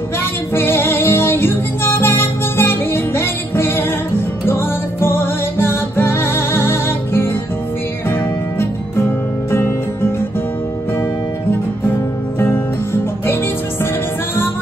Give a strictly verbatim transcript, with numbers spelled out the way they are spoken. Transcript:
Back in fear, yeah, you can go back, but let me make it clear. Going forward, not back in fear. Well, maybe it's recidivism.